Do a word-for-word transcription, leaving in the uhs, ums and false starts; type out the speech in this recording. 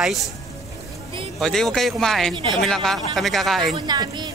Rice? O di huwag kayo kumain. Kami lang ka, kami kakain. Namin.